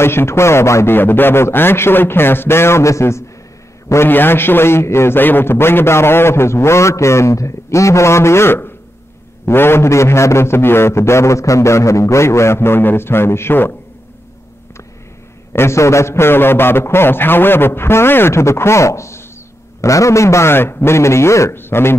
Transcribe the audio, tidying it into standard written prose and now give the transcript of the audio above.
12 idea. The devil is actually cast down. This is when he actually is able to bring about all of his work and evil on the earth. Woe unto the inhabitants of the earth. The devil has come down having great wrath, knowing that his time is short. And so that's paralleled by the cross. However, prior to the cross, and I don't mean by many, many years, I mean